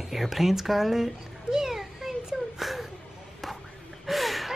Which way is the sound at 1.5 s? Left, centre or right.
Centre.